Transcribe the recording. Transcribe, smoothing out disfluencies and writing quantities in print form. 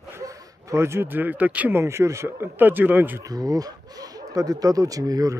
བ་ཕྱུགས་དེ་ད་ཁྱི་མང་ཤོས་རེད་ཤག་རྟ་གཅིག་རང་ཅིག་འདུག་རྟ་དེ་ལྟ་རྟོག་བྱེད་མཁན་ཡོད་རེད།